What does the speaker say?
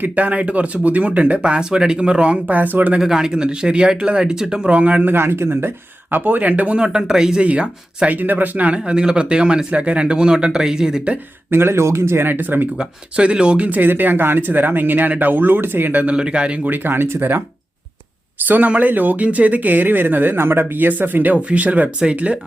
കിട്ടാനായിട്ട് കുറച്ച് ബുദ്ധിമുട്ടുണ്ട്. പാസ്വേഡ് അടിക്കുമ്പോൾ റോങ് പാസ്വേഡ് എന്നൊക്കെ കാണിക്കുന്നുണ്ട്. ശരിയായിട്ടുള്ളത് അടിച്ചിട്ടും റോങ് ആണെന്ന് കാണിക്കുന്നുണ്ട്. അപ്പോൾ 2-3 വട്ടം ട്രൈ ചെയ്യുക. സൈറ്റിന്റെ പ്രശ്നമാണ്, അത് നിങ്ങൾ പ്രത്യേകം മനസ്സിലാക്കുക. 2-3 വട്ടം ട്രൈ ചെയ്തിട്ട് നിങ്ങൾ ലോഗിൻ ചെയ്യാനായിട്ട് ശ്രമിക്കുക. സോ ഇത് ലോഗിൻ ചെയ്തിട്ട് ഞാൻ കാണിച്ചു തരാം എങ്ങനെയാണ് ഡൗൺലോഡ് ചെയ്യേണ്ടതെന്നുള്ളൊരു കാര്യം കൂടി കാണിച്ചു തരാം. സോ നമ്മൾ ലോഗിൻ ചെയ്ത് കയറി വരുന്നത് നമ്മുടെ BSFന്റെ ഒഫീഷ്യൽ വെബ്സൈറ്റിൽ.